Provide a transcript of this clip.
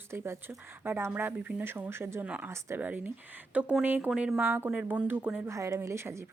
বুঝতেই পারছো, বাট আমরা বিভিন্ন সমস্যার জন্য আসতে পারিনি। তো কনে, কনের মা, কনের বন্ধু, কনের ভাইয়েরা মিলে সাজিয়ে।